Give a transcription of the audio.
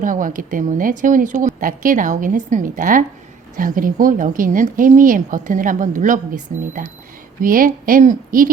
하고 왔기 때문에 체온이 조금 낮게 나오긴 했습니다. 자, 그리고 여기 있는 MEM 버튼을 한번 눌러 보겠습니다. 위에 M1이